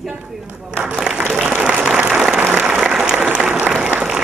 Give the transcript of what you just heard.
Дякуємо вам.